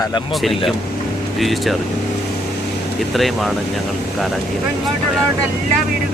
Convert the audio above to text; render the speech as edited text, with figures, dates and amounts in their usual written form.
ശരിക്കും രുചിച്ചറിഞ്ഞു. ഇത്രയുമാണ് ഞങ്ങൾക്ക് കാലാങ്കിയെ കുറിച്ച് പറയാനുള്ളത്. എല്ലാ വീടുകളും.